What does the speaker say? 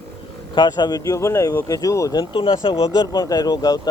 ખાસ આ વિડીયો બનાવ્યો કે જુઓ, જંતુનાશક વગર પણ કાંઈ રોગ આવતા.